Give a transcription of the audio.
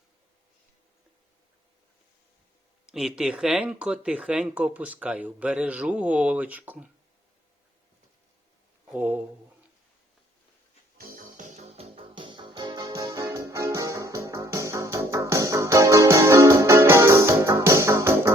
І тихенько-тихенько опускаю. Бережу голочку. О.